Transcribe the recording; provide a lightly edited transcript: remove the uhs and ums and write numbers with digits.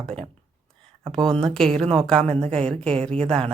അപ്പോൾ ഒന്ന് കയറി നോക്കാമെന്ന് കയറിയതാണ്.